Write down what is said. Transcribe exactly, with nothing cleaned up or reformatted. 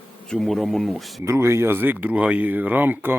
Цьому рамоносі. Другий язик, друга рамка.